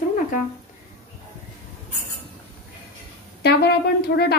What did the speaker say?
नका. त्यावर आपण थोडं.